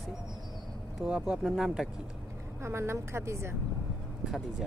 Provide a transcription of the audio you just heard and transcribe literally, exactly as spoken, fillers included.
তো আপু, আপনার নামটা কি? আমার নাম খাদিজা। খাদিজা।